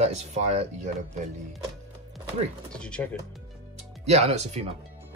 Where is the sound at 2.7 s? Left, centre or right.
Centre.